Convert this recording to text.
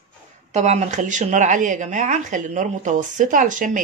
طبعا ما نخليش النار عالية يا جماعة، نخلي النار متوسطه علشان ما.